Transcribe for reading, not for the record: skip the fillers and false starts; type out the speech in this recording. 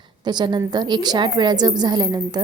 त्याच्यानंतर 108 वेळा जप झाल्यानंतर.